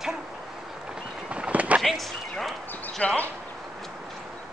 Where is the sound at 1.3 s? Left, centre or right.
Right.